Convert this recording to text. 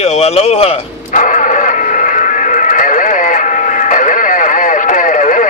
Aloha. Aloha. Aloha, Mod Squad, aloha.